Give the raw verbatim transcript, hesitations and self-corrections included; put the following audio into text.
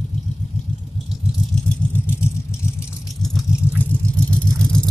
(no speech)